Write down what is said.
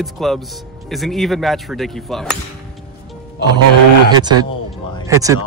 Clubs is an even match for Dickie Flowers. Oh, hits it. Oh my Hits it.